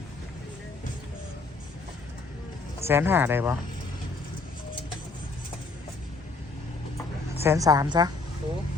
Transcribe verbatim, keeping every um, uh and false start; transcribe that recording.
แสนห้าได้บ่ แสนสามซะ โอ้